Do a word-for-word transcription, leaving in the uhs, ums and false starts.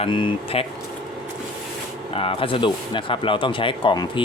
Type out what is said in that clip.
แพ็ค พัสดุนะครับ เราต้องใช้กล่องที่